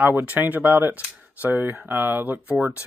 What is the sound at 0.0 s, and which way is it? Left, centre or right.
Speech, right.